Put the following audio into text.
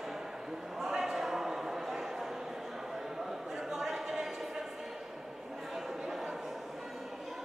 Bueno, pues ahora que lo ha hecho francés.